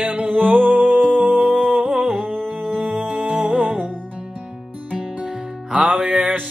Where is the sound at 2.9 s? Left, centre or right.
Right.